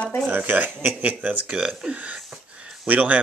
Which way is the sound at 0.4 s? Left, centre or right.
Right.